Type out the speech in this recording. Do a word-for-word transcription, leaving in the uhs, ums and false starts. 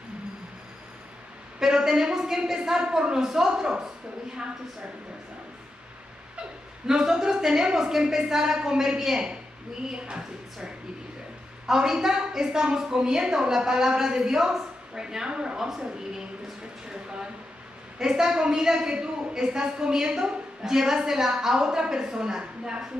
Pero tenemos que empezar por nosotros. But we have to start with ourselves. Nosotros tenemos que empezar a comer bien. We have to start eating good. Ahorita estamos comiendo la palabra de Dios. Right now, we're also eating the scripture of God. Esta comida que tú estás comiendo, llévasela a otra persona. That food.